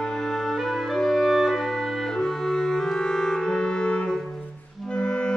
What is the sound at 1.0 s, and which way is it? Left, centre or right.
Clarinet, centre.